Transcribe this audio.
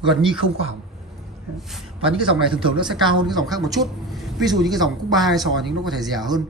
Gần như không có hỏng. Và những cái dòng này thường thường nó sẽ cao hơn cái dòng khác một chút. Ví dụ những cái dòng cúc ba hay sò nhưng nó có thể rẻ hơn.